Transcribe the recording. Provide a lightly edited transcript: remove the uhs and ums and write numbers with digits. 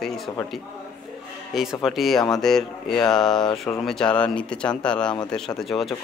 এই সোফাটি আমাদের শোরুমে যারা নিতে চান তারা আমাদের সাথে যোগাযোগ।